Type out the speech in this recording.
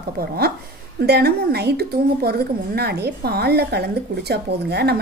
போகிறோம். தினமும் நைட்டு தூங்க போகிறதுக்கு முன்னாடி பாலில் கலந்து குடித்தா போதுங்க. நம்ம